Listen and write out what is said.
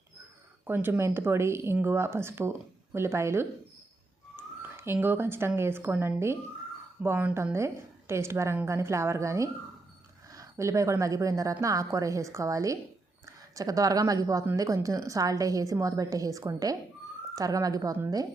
కొంచెం మెంతి పొడి, ఇంగువ, పసుపు, ఉల్లిపాయలు. ఇంగువ ఖచ్చితంగా వేసుకోండి, బాగుంటుంది టేస్ట్ పరంగా కానీ ఫ్లేవర్ కానీ. ఉల్లిపాయ కూడా మగ్గిపోయిన తర్వాత ఆకుకూర వేసేసుకోవాలి. చక్కగా త్వరగా మగ్గిపోతుంది. కొంచెం సాల్ట్ వేసేసి మూత పెట్టేసుకుంటే త్వరగా మగ్గిపోతుంది.